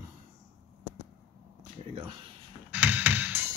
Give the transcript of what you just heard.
Here you go.